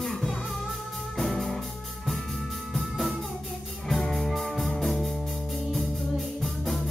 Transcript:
枯れてしまったピンク色の。